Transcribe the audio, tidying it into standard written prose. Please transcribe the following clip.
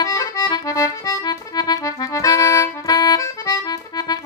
(no speech)